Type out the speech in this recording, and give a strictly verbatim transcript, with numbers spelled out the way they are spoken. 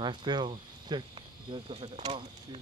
I still check. Just oh,